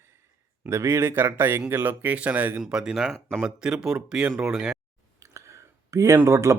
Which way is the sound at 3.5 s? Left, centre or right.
Centre.